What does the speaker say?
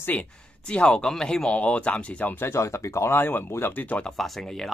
先。之後咁希望我暫時就唔使再特別講啦，因為唔好有啲再突發性嘅嘢啦。